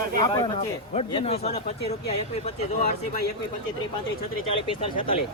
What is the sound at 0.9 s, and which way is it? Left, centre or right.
Speech, centre.